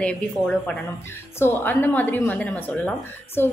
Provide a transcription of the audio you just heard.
எப்படி ஃபாலோ பண்ணணும், ஸோ அந்த மாதிரியும் வந்து நம்ம சொல்லலாம். ஸோ.